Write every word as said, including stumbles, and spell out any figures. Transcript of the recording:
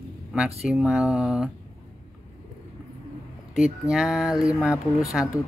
Maksimal titnya lima puluh satu.